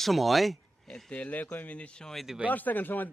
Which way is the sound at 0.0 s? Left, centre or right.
Centre.